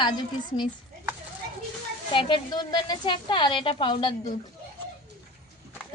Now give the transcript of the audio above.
কাজু কিশমিশ। প্যাকেট দুধ এনেছে একটা, আর এটা পাউডার দুধ।